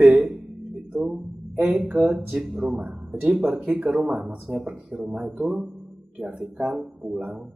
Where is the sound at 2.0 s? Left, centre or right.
Centre.